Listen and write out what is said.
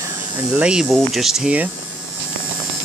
And label just here.